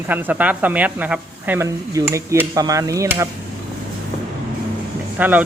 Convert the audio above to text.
คันสตาร์ท smash นะครับ ให้มันอยู่ในเกณฑ์ประมาณนี้นะครับ ถ้าเรา